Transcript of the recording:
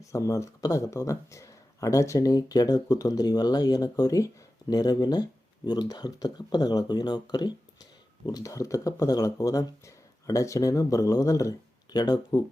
ಸಮಾನಾರ್ಥಕ ಪದ ಆಗತ್ತೆ, ಹೌದಾ? ಅಡಚಣೆ, ಕೆಡಕು, ತೊಂದರೆ ಇವೆಲ್ಲ ಏನಕ್ಕವ್ರಿ? ನೆರವಿನ ವಿರುದ್ಧಾರ್ಥಕ ಪದಗಳಕ್ಕವು. ಏನಾಕ್ಕರಿ? ವಿರುದ್ಧಾರ್ಥಕ ಪದಗಳಕ್ಕ, ಹೌದಾ? ಅಡಚಣೆನ ಬರಗಲ್ಲ, ಹೌದಲ್ರಿ? ಕೆಡಕು.